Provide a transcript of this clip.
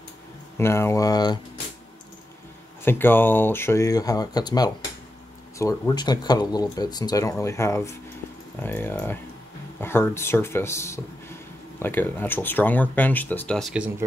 Now, I think I'll show you how it cuts metal. So we're just going to cut a little bit since I don't really have a hard surface like an actual strong workbench. This desk isn't